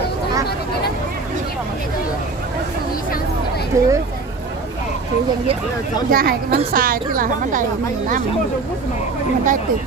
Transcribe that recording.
ถืออย่างเงี้ยอย่าให้มันทรายที่ละให้มันได้นี่น้ำมันได้ตึก